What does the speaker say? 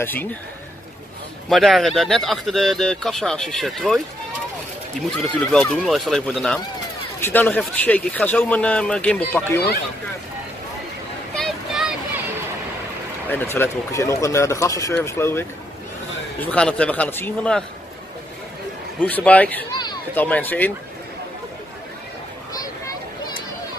Zien. Maar daar net achter de kassa's is Troy. Die moeten we natuurlijk wel doen, al is het alleen voor de naam. Ik zit nou nog even te shaken. Ik ga zo mijn gimbal pakken, jongens. En het toilethok is nog de gastenservice, geloof ik. Dus we gaan het zien vandaag. Boosterbikes. Er zitten al mensen in.